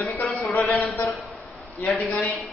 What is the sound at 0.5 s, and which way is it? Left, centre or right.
Speech, left.